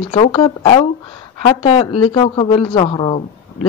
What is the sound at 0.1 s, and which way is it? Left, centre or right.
Speech, centre.